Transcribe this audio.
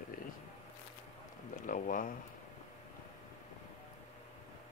Okay. Dalawa.